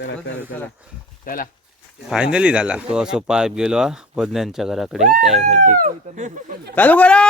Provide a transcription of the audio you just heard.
चला. फायनली झाला तो. असो पाईप गेलो हा बदन्यांच्या घराकडे त्यासाठी. चालू करा.